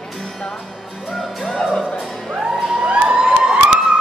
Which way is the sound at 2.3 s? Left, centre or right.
Right.